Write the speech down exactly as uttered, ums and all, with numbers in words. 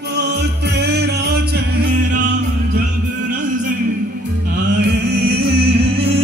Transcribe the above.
तेरा चेहरा जब नजर आए।